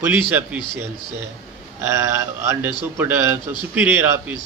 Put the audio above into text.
Police officials and superior office.